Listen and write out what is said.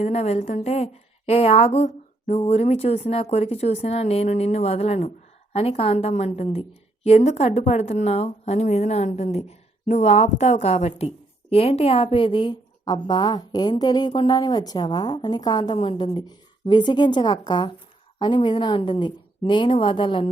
మిథున వెళ్తుంటే, ఏ ఆగు, నువ్వు ఉరిమి చూసినా కొరికి చూసినా నేను నిన్ను వదలను అని కాంతమ్మ అంటుంది. ఎందుకు అడ్డుపడుతున్నావు అని మిథున అంటుంది. నువ్వు ఆపుతావు కాబట్టి. ఏంటి ఆపేది? అబ్బా ఏం తెలియకుండానే వచ్చావా అని కాంతమ్మ అంటుంది. విసిగించకక్క అని మిథున అంటుంది. నేను వదలను.